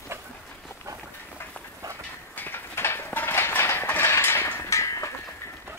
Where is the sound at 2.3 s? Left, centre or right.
Left.